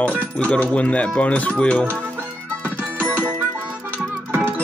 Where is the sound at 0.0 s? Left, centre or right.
Centre.